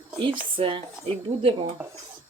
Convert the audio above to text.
І все. І будемо.